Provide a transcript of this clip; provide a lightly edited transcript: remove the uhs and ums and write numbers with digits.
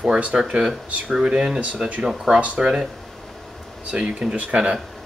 Before I start to screw it in is so that you don't cross thread it. So you can just kind of